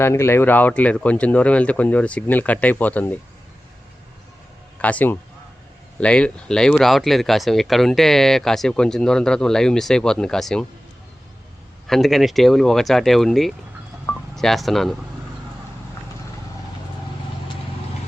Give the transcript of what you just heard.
దానికి లైవ్ రావట్లేదు. కొంచెం దూరం వెళ్తే కొంచెం దూరం సిగ్నల్ కట్ అయిపోతుంది. కాసిం, లైవ్ రావట్లేదు కాసిం. ఇక్కడ ఉంటే కాసేపు కొంచెం దూరం తర్వాత లైవ్ మిస్ అయిపోతుంది కాసిం. అందుకని స్టేబుల్ ఒకచాటే ఉండి చేస్తున్నాను.